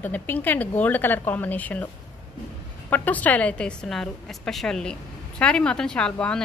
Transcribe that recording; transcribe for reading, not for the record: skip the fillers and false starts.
ఉంటుంది. Pink and gold colour కాంబినేషన్లో పట్టు స్టైల్ అయితే ఇస్తున్నారు. ఎస్పెషల్లీ శారీ మాత్రం చాలా బాగుంది.